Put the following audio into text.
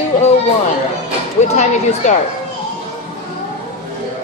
2:01. What time did you start?